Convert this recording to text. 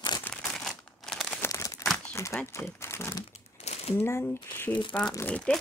She bought this one. And then she bought me this.